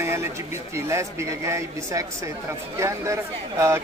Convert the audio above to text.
LGBT, lesbiche, gay, bisex e transgender.